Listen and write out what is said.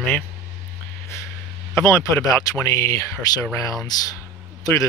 Me. I've only put about 20 or so rounds through the